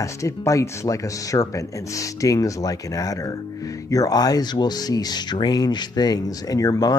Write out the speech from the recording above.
It bites like a serpent and stings like an adder. Your eyes will see strange things, and your mind